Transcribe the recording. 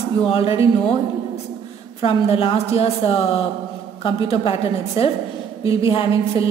You already know from the last year's computer pattern itself. We'll be having fill.